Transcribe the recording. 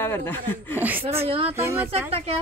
Verdad. Pero yo no tengo secta que.